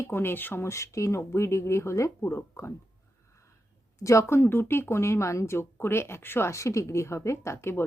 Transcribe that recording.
কোণের সমষ্টি 90 ডিগ্রি হলে পূরক কোণ। যখন দুটি কোণের মান যোগ করে 180 ডিগ্রি হবে তাকে বলে।